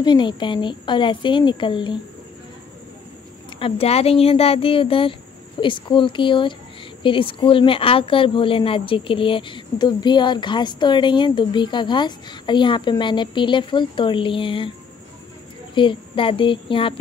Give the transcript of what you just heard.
भी नहीं पहनी और ऐसे ही निकल ली। अब जा रही हैं दादी उधर स्कूल की ओर। फिर स्कूल में आकर भोलेनाथ जी के लिए दुब्बी और घास तोड़ रही हैं, दुब्बी का घास। और यहाँ पे मैंने पीले फूल तोड़ लिए हैं। फिर दादी यहाँ पे।